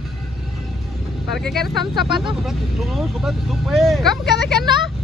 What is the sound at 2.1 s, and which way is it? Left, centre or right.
Speech, centre.